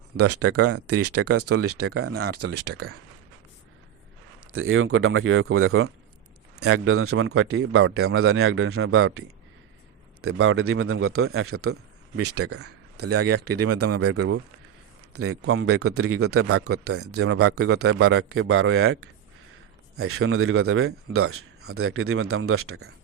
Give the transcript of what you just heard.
10 টাকা, 30 টাকা, 40 টাকা না 48 টাকা? তো এই অঙ্কটা আমরা কীভাবে করবো দেখো, এক ডজন সমান কয়টি? 12টি। আমরা জানি এক ডজন সমান 12টি। তো 12টি ডিমের দাম কত? 120 টাকা। তাহলে আগে একটি ডিমের দাম আমরা বের করবো। তাহলে কম বের করতে কী করতে হয়? ভাগ করতে হয়। যে আমরা ভাগ করে কত হয়? 12 একে 12 এক, আর শূন্য দিলে কত হবে? 10। অর্থাৎ একটি ডিমের দাম 10 টাকা।